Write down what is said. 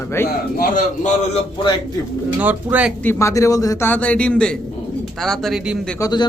ভাই। না, নর হলো পুরো অ্যাক্টিভ। নর পুরো অ্যাক্টিভ, মাদিরে বলতেছে তাড়াতাড়ি ডিম দে, তাড়াতাড়ি ডিম দে। কত?